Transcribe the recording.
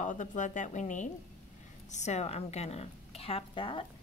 All the blood that we need. So I'm gonna cap that.